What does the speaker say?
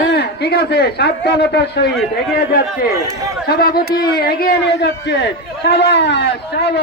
হ্যাঁ, ঠিক আছে, সাবধানতার সহিত এগিয়ে যাচ্ছে সভাপতি, এগিয়ে নিয়ে যাচ্ছে। সাবাস সাবাস।